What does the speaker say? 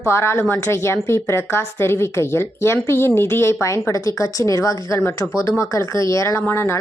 பாராளுமன்ற MP Prakash தெரிவிக்கையில், எம்பியின் நிதியை பயன்படுத்தி கட்சி நிர்வாகிகள் மற்றும் பொதுமக்களுக்கு ஏராளமான நல